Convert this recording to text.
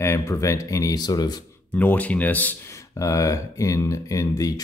and prevent any sort of naughtiness in the